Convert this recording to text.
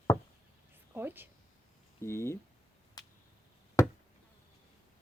Скотч. І.